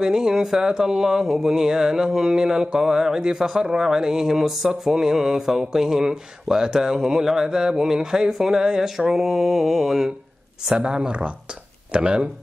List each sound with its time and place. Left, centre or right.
0.0 s mantra: centre
9.1 s mantra: centre
10.7 s speech: right